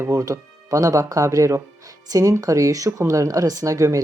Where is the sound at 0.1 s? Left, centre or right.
Right.